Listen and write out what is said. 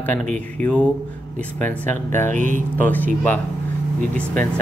Akan review dispenser dari Toshiba. Di dispenser.